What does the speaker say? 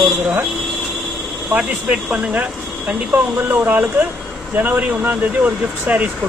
ஒரு தடவை பார்ட்டிசிபேட் பண்ணுங்கள். கண்டிப்பாக உங்களில் ஒரு ஆளுக்கு ஜனவரி 1ஆம் தேதி ஒரு கிஃப்ட் சாரீஸ்.